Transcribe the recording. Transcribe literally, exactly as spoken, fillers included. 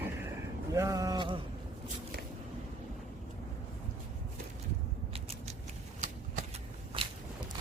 야.